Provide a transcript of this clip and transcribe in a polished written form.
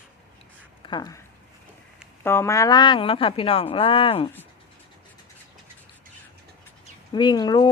ค่ะ ต่อมาล่างเนาะค่ะพี่น้องล่าง วิ่งรู